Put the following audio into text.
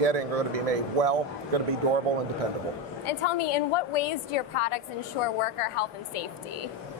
Getting are going to be made well, going to be durable and dependable. And tell me, in what ways do your products ensure worker health and safety?